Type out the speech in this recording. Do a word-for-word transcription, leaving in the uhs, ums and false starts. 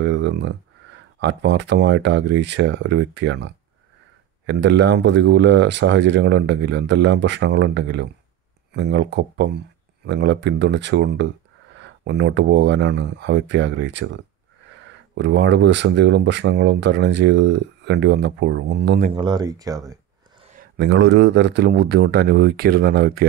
ആകരുതെന്ന് ആത്മാർത്ഥമായിട്ട് ആഗ്രഹിച്ച ഒരു വ്യക്തിയാണ്. എന്തെല്ലാം പ്രതികൂല സാഹചര്യങ്ങളുണ്ടെങ്കിലും എന്തെല്ലാം പ്രശ്നങ്ങളുണ്ടെങ്കിലും നിങ്ങൾക്കൊപ്പം നിങ്ങളെ പിന്തുണച്ചുകൊണ്ട് മുന്നോട്ട് പോകാനാണ് ആ വ്യക്തി ആഗ്രഹിച്ചത്. ഒരുപാട് പ്രതിസന്ധികളും പ്രശ്നങ്ങളും തരണം ചെയ്ത് വേണ്ടി വന്നപ്പോഴും ഒന്നും നിങ്ങളെ അറിയിക്കാതെ നിങ്ങളൊരു തരത്തിലും ബുദ്ധിമുട്ട് അനുഭവിക്കരുതെന്നാണ് ആ വ്യക്തി.